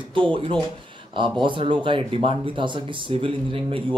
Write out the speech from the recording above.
तो बहुत सारे लोगों का ये डिमांड भी था सर कि सिविल इंजीनियरिंग में यू